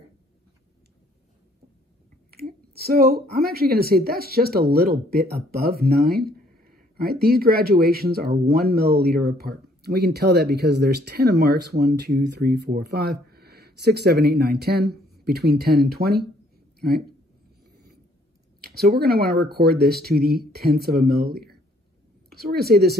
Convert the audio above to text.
So I'm actually going to say that's just a little bit above 9. All right, these graduations are 1 milliliter apart. We can tell that because there's 10 of marks, 1, 2, 3, 4, 5, 6, 7, 8, 9, 10, between 10 and 20, all right? So we're going to want to record this to the tenths of a milliliter. So we're going to say this